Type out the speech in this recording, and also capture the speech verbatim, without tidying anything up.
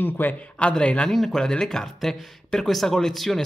Adrenaline, quella delle carte. Per questa collezione.